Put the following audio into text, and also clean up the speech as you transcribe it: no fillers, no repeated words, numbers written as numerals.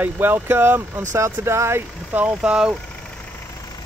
Welcome on sale today, the Volvo.